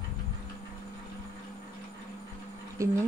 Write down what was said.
Ini.